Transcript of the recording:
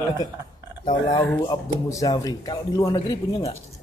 Taulahu Abdul Muzafri. Kalau di luar negeri punya nggak?